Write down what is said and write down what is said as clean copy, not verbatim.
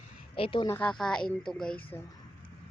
Ito nakakain to guys, oh.